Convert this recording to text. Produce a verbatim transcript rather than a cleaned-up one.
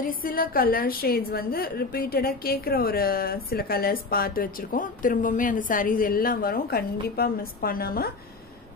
சில colour shades வந்து ரிப்பீட்டடாக கேட்குற ஒரு சில கலர்ஸ் பார்த்து வச்சுருக்கோம். திரும்பவுமே அந்த சாரீஸ் எல்லாம் வரும், கண்டிப்பாக மிஸ் பண்ணாமல்.